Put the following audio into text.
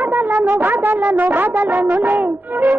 వదలను వదలను వదలనులే.